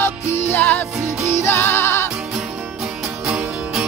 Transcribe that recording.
が好きだ。